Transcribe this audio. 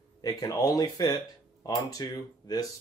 It can only fit onto this